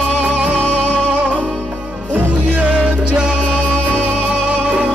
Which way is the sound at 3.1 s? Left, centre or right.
Centre.